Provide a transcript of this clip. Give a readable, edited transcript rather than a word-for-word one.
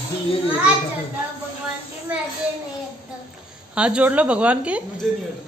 हाथ जोड़ लो भगवान के। मुझे नहीं।